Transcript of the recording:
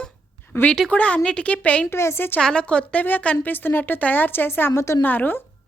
వీటి కూడా అన్నిటికీ పెయింట్ వేసి చాలా కొత్తవిగా కనిపిస్తున్నట్టు తయారు చేసి అమ్ముతున్నారు.